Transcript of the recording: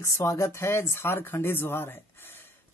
स्वागत है, झारखंडी जोहार है।